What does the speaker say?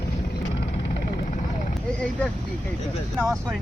এই বেশ দিক, এই বেশ। নামাজ পড়ি।